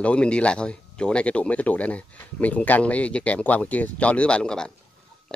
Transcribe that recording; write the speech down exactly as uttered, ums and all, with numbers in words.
Lối mình đi lại thôi. Chỗ này cái trụ, mấy cái trụ đây này, mình không căng lấy dây kèm qua bên kia cho lưới vào luôn các bạn.